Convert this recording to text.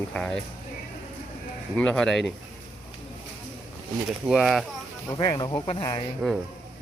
ขายถุงละเท่าใดนี่ อันนี้ก็ถั่ว บ่แพงดอก 6,500 เอง เออ